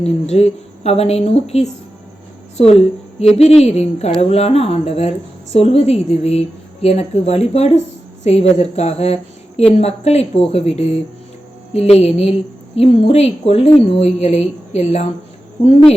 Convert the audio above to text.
நின்று அவனை நோக்கி சொல், எபிரெயரின் கடவுளான ஆண்டவர் சொல்வது இதுவே, எனக்கு வழிபாடு செய்வதற்காக என் மக்களை போகவிடு. இல்லையெனில் இம்முறை கொள்ளை நோய்களை எல்லாம் உன்மேல்.